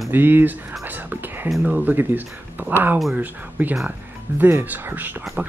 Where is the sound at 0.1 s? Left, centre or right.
Right.